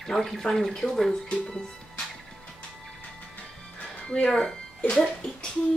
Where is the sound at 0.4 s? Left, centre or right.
Centre.